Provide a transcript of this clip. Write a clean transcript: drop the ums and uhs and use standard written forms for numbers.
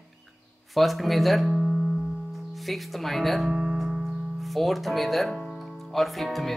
First major, sixth minor, fourth major और fifth major.